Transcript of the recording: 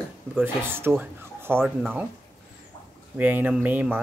because it's too hot now. We are in a May month.